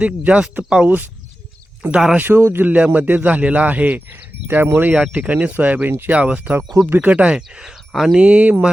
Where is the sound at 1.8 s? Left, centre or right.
Right.